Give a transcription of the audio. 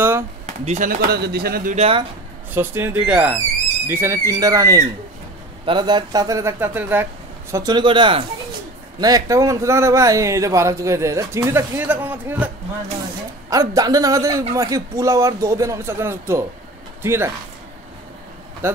দিশানি কটা? দিশানি দুইটা, ষষ্ঠী দুইটা, দিশানি তিনটা রানিং। তারা দেখ, তাড়াতাড়ি দেখ, তাড়াতাড়ি দেখ। সচ্ছনি কয়টা? না, একটাও মান খুঁজা দেবা। এই যে বারা চুকে দে। ঠিকই থাক, ঠিকই থাক, মামা, ঠিকই থাক। আর দান্ডে নাগাতে মাকি পোলাও আর দোবেন অনেক চাজানা তো। ঠিকই থাক।